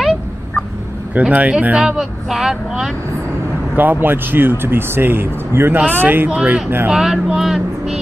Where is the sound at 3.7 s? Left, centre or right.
Right.